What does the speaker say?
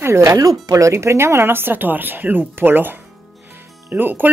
Allora, luppolo, riprendiamo la nostra torcia. Luppolo. Col